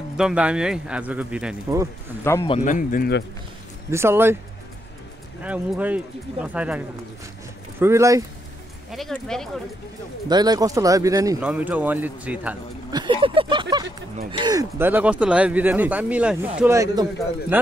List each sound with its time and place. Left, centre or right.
0.2 s speech: centre
2.4 s speech: left
3.9 s speech: centre
5.4 s speech: centre
7.8 s speech: centre
8.9 s speech: centre
10.2 s speech: centre
12.9 s speech: centre